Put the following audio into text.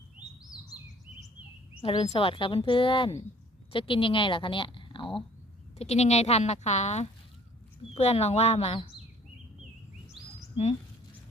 อรุณสวัสดิ์ค่ะเพื่อนๆ จะกินยังไงล่ะคะเนี่ย เอา จะกินยังไงทันล่ะคะ เพื่อนลองว่ามา หืม